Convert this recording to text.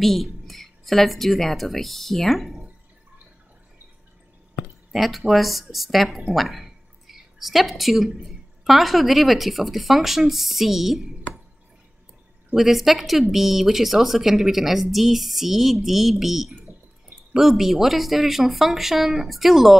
B. So let's do that over here. That was step one. Step two, partial derivative of the function c with respect to b, which is also can be written as dc db, will be, what is the original function? Still log.